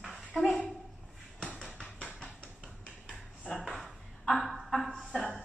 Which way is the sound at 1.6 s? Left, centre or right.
Centre.